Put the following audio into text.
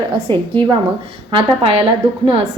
असेल किंवा मग हातापायाला दुखणं असेल.